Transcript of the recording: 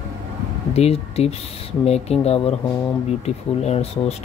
These tips making our home beautiful and so.